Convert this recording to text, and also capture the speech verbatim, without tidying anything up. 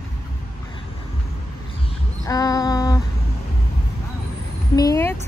Uh, meat.